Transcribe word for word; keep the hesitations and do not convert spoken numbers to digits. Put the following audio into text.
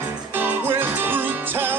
With brutality.